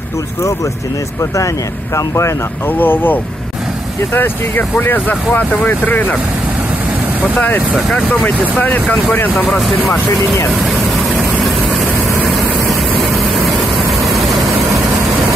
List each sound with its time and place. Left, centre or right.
2.0 s speech: left
2.8 s speech: left
7.3 s speech: left
9.4 s speech: centre
12.3 s vehicle: centre